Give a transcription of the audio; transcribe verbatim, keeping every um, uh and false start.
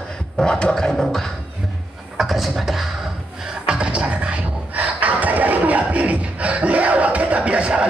Watu wakainuka, akazima taa, akachana nayo, akajaribu ya pili. Leo wakenda biashara.